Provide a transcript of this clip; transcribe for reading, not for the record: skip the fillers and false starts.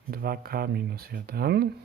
2k minus 1.